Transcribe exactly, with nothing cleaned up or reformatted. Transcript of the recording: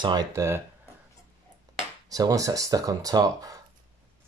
Side there. So once that's stuck on top,